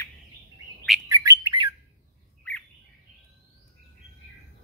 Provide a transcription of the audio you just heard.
(no speech)